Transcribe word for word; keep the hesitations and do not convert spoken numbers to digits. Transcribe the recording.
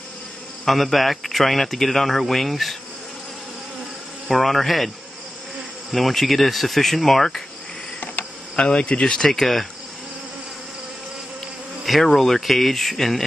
On the back, trying not to get it on her wings or on her head. And then once you get a sufficient mark, I like to just take a hair roller cage and,